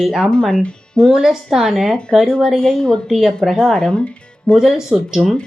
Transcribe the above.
அம்மன் மூலஸ்தான கருவறையை ஒட்டிய பிரகாரம் முதல் சுற்றும்.